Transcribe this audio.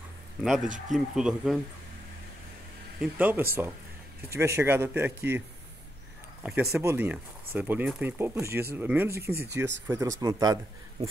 Nada de químico, tudo orgânico. Então, pessoal, se tiver chegado até aqui, aqui é a cebolinha. A cebolinha tem poucos dias, menos de 15 dias que foi transplantada. Um